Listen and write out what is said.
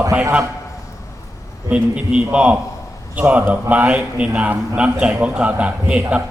ไปครับ เป็นพิธีมอบช่อดอกไม้ในนามน้ำใจของชาวต่างประเทศครับ.